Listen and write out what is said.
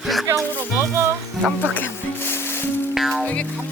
병으로 먹어. 깜빡했네. 여기.